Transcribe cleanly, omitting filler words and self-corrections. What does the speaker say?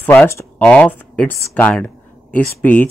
First of its kind speech.